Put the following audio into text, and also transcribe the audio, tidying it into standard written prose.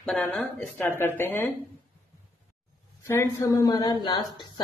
बनाना start करते हैं। Friends, हम हमारा लास्ट